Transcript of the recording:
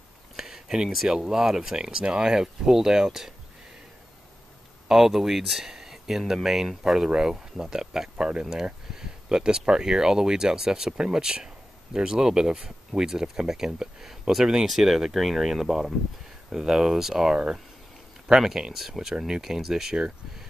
And you can see a lot of things. Now I have pulled out all the weeds in the main part of the row, not that back part in there, but this part here, all the weeds out and stuff. So pretty much there's a little bit of weeds that have come back in, but most everything you see there, the greenery in the bottom, those are primocanes, which are new canes this year.